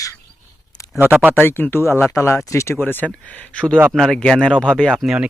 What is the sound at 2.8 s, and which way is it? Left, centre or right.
Speech, left.